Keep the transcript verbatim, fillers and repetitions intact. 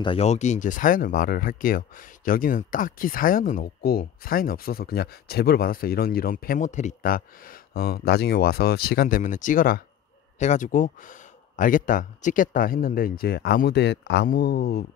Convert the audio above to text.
여기 이제 사연을 말을 할게요. 여기는 딱히 사연은 없고 사연이 없어서 그냥 제보를 받았어요. 이런 이런 폐모텔이 있다. 어, 나중에 와서 시간 되면은 찍어라 해가지고 알겠다, 찍겠다 했는데 이제 아무데 아무.